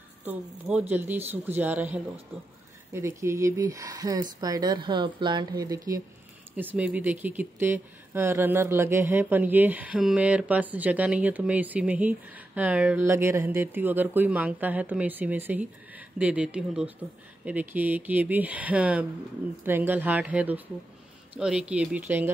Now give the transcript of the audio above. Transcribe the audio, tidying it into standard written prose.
तो बहुत जल्दी सूख जा रहे हैं दोस्तों। ये देखिए ये भी स्पाइडर प्लांट है, देखिए इसमें भी देखिए कितने रनर लगे हैं, पर ये मेरे पास जगह नहीं है तो मैं इसी में ही लगे रहने देती हूँ। अगर कोई मांगता है तो मैं इसी में से ही दे देती हूँ दोस्तों। ये देखिए एक ये भी ट्रायंगल हार्ट है दोस्तों, और एक ये भी ट्रायंगल।